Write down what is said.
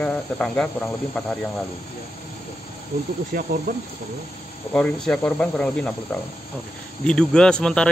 Tetangga kurang lebih 4 hari yang lalu. Untuk usia korban? Usia korban kurang lebih 60 tahun. Oke. Diduga sementara.